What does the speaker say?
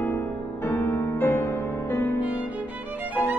(no speech)